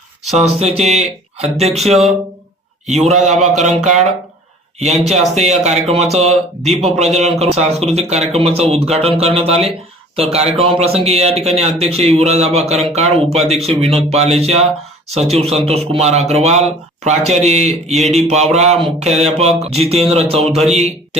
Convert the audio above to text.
संस्थेचे अध्यक्ष युवराज आबा करंकाड यांच्या हस्ते या कार्यक्रमाचं दीप प्रज्वलन करून सांस्कृतिक कार्यक्रमाचं उद्घाटन करण्यात आले. तर कार्यक्रमाप्रसंगी या ठिकाणी अध्यक्ष युवराज आबा करंकाड, उपाध्यक्ष विनोद पालेचा, सचिव संतोष कुमार अग्रवाल, प्राचार्य AD Pawara, मुख्याध्यापक जितेंद्र चौधरी.